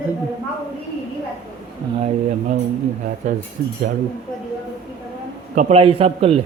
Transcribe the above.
હા, એ હમણાં ઝાડુ કપડાં હિસાબ કરી લે.